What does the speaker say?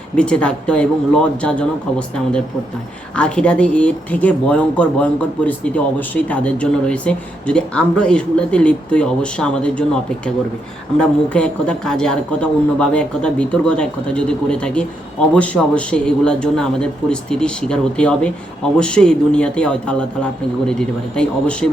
বেঁচে থাকতে হয় এবং লজ্জাজনক অবস্থায় আমাদের পড়তে হয়। আখিরাতে এর থেকে ভয়ঙ্কর ভয়ঙ্কর পরিস্থিতি অবশ্যই তাদের জন্য রয়েছে। যদি আমরা এগুলাতে লিপ্ত হই, অবশ্যই আমাদের জন্য অপেক্ষা করবে। আমরা মুখে এক কথা, কাজে আর কথা, অন্যভাবে এক কথা, ভিতরগত এক কথা যদি করে থাকি, অবশ্যই অবশ্যই এগুলার জন্য আমাদের পরিস্থিতির শিকার হতে হবে। অবশ্যই এই দুনিয়াতেই হয়তো আল্লাহ তাআলা আপনাকে করে দিতে পারে। তাই অবশ্যই।